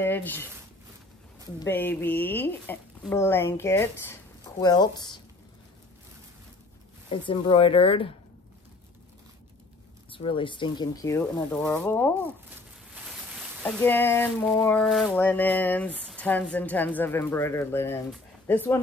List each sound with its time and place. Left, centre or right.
0.0 s speech: centre
1.6 s speech: centre
7.1 s speech: centre
10.1 s speech: centre